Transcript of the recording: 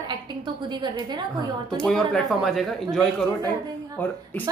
Acting तो खुद ही कर रहे थे ना, कोई और तो कोई और प्लेटफॉर्म आ जाएगा। एंजॉय करो टाइम। और इस।